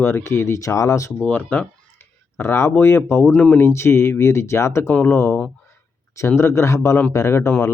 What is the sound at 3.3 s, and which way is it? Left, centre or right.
Speech, centre.